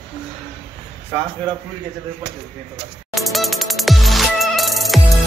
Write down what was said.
सांस मेरा फूल गया, चलो ऊपर चलते हैं थोड़ा।